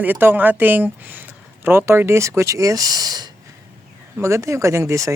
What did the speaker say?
Ito ang ating rotor disc, which is maganda yung kanyang design.